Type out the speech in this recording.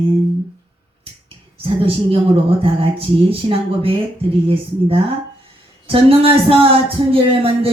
사도신경으로 다 같이 신앙 고백 드리겠습니다. 전능하사 천지를 만드.